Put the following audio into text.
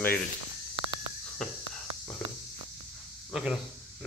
Mated. Look at them.